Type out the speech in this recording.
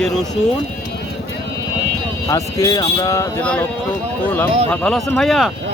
রসুন আজকে আমরা যেটা লক্ষ্য করলাম, ভালো আছেন ভাইয়া?